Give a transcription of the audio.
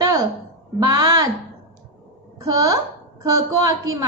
बात। ख, ख को आ की।